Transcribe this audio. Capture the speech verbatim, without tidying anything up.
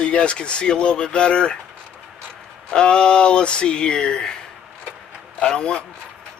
You guys can see a little bit better. Uh, let's see here. I don't want.